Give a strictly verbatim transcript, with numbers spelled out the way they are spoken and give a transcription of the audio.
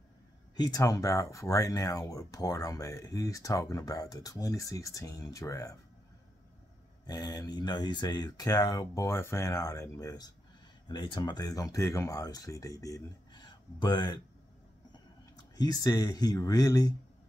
He talking about right now what part I'm at. He's talking about the twenty sixteen draft. And, you know, he said he's a Cowboy fan, all that mess. And they talking about they was gonna pick him. Obviously, they didn't. But he said he really